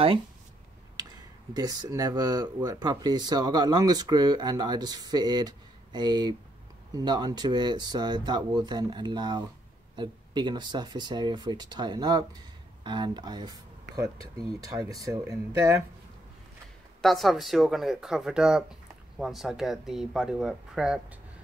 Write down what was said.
This never worked properly, so I got a longer screw and I just fitted a nut onto it, so that will then allow a big enough surface area for it to tighten up. And I've put the Tigersil in there. That's obviously all going to get covered up once I get the bodywork prepped.